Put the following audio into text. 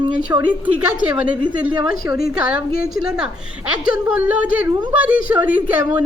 শরীর ঠিক আছে? মানে রিসেন্টলি আমার শরীর খারাপ গিয়েছিল না, একজন বললো যে রুম্পাদির শরীর কেমন।